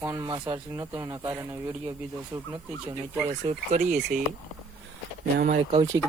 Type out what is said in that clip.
ફોનમાં ચાર્જિંગ નહોતું, એના કારણે વિડીયો બીજો શૂટ નથી થયો ને અત્યારે શૂટ કરીએ છીએ. ને અમારે કૌશિક.